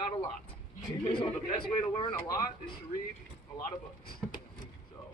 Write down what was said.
A lot. So the best way to learn a lot is to read a lot of books. So.